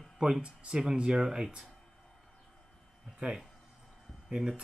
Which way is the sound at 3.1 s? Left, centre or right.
Right.